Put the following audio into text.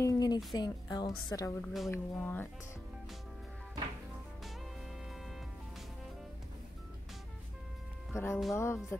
Anything else that I would really want. But I love that